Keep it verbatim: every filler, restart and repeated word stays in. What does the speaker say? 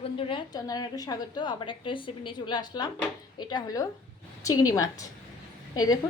বন্ধুরা, চন্দনাকে স্বাগত। আবার একটা রেসিপি নিয়ে চলে আসলাম। এটা হলো চিংড়ি মাছ। এই দেখুন।